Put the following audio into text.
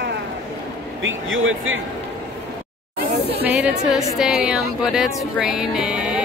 Beat UNC. Made it to the stadium, but it's raining.